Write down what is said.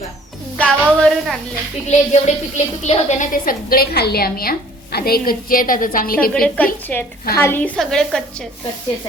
गावावरून आणले. पिकले, जेवढे पिकले पिकले होते ना ते सगळे खाल्ले आम्ही. हा, आता हे कच्चे आहेत, आता चांगले हे पिकतील. सगळे कच्चे आहेत. हा. खाली सगळे कच्चे आहेत. कच्चेच.